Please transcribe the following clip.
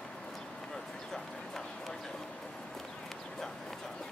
Good. Take your time. Take your time. Just like that. Take your time. Take your time.